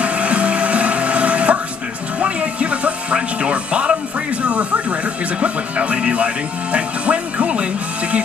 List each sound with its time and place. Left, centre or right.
0.0 s music: right